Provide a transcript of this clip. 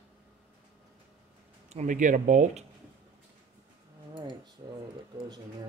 Let me get a bolt. All right, so that goes in there.